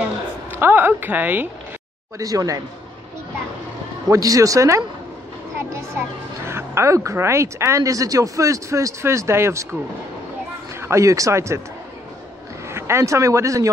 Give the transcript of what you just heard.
Oh, okay. What is your name? Rita. What is your surname? Tadesse. Oh, great. And is it your first, first, first day of school? Yes. Are you excited? And tell me, what is in your